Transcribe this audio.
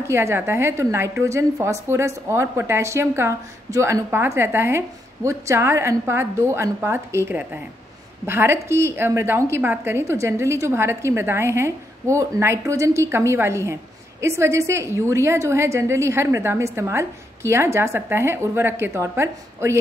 किया जाता है तो नाइट्रोजन, फास्फोरस और पोटेशियम का जो अनुपात रहता है वो 4:2:1 रहता है। भारत की मृदाओं की बात करें तो जनरली जो भारत की मृदाएं हैं वो नाइट्रोजन की कमी वाली हैं। इस वजह से यूरिया जो है जनरली हर मृदा में इस्तेमाल किया जा सकता है उर्वरक के तौर पर, और।